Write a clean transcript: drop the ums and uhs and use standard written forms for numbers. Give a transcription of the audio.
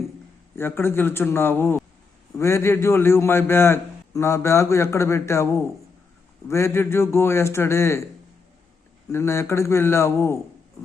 ఎక్కడికి వెళుచున్నావు? Where did you leave my bag? నా bag ఎక్కడ పెట్టావు? Where did you go yesterday? నిన్న ఎక్కడికి వెళ్ళావు?